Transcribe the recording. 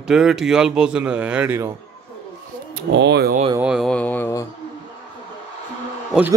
Dirty elbows in the head, you know. Oi, oi, oi, oi, oi, oi. Oh,